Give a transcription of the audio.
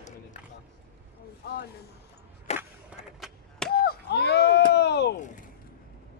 Coming in fast. Oh no. Yo!